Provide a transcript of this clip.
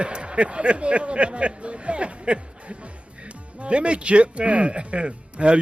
Acı değil, o kadar acı değil de. Demek ki her